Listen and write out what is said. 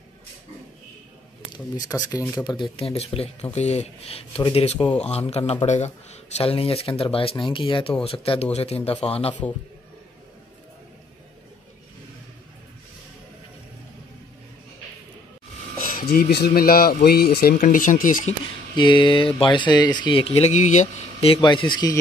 तो इसका स्क्रीन के ऊपर देखते हैं डिस्प्ले, क्योंकि ये थोड़ी देर इसको ऑन करना पड़ेगा। सेल नहीं है इसके अंदर, बायस नहीं किया है, तो हो सकता है 2 से 3 दफ़ा ऑन ऑफ हो। जी बिस्मिल्लाह, वही सेम कंडीशन थी इसकी। ये बायस है इसकी एक ये लगी हुई है, एक बायस इसकी।